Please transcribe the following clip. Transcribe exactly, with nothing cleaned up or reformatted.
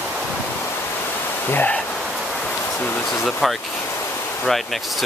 Yeah. So this is the park right next to.